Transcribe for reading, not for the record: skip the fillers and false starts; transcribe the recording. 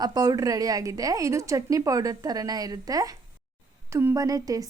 Powder ready ಆಗಿದೆ. ಇದು chutney powder ಥರನೇ ಇರುತ್ತೆ, ತುಂಬಾ ಟೇಸ್ಟ್.